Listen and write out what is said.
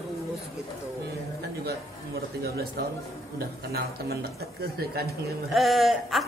Terus gitu. Kan juga umur 13 tahun udah kenal teman dekat ke kadang ya, Mbak.